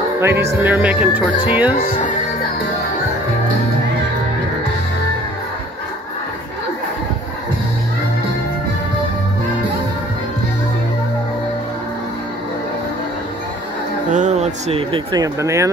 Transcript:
Ladies in there making tortillas. Let's see, big thing of bananas.